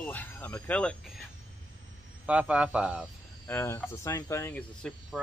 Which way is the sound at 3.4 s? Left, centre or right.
Centre.